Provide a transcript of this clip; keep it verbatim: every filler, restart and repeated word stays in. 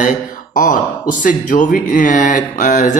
और उससे जो भी।